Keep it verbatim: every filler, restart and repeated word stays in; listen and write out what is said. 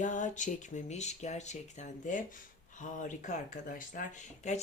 Yağ çekmemiş, gerçekten de harika arkadaşlar. Gerçekten.